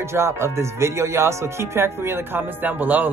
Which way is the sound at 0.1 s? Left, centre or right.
Right.